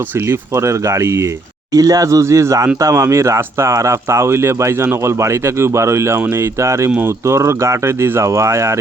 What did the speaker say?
Slip করের গাড়িয়ে। ইলা যদি জানতাম আমি রাস্তা খারাপ, তা হইলে বাইজান অকল বাড়ি থাকিও বার হইলাম মানে ইটা আর মৌতর ঘাটে দি যাওয়ায় আর।